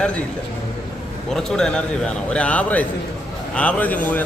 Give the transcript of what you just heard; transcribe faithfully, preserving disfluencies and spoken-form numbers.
Energy ഇല്ല, കുറച്ചുകൂടെ energy വേണം. ഒരു average average movie.